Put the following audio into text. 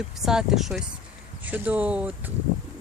Писати щось щодо от,